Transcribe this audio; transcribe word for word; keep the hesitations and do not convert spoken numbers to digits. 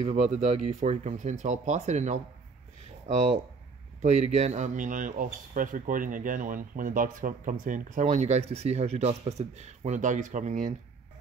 About the doggy before he comes in, so I'll pause it and I'll I'll play it again. I mean, I'll press recording again when when the dog comes in, because I want you guys to see how she does when the doggy's coming in.